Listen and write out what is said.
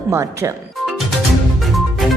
மாற்றம்.